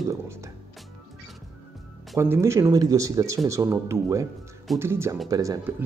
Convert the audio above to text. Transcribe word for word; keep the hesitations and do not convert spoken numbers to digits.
Due volte. Quando invece i numeri di ossidazione sono due, utilizziamo per esempio.